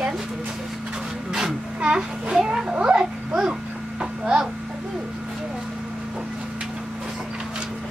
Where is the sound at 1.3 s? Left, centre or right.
Centre.